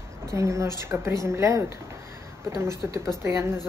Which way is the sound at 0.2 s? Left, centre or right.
Right.